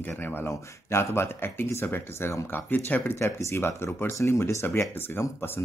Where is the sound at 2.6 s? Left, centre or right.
Left.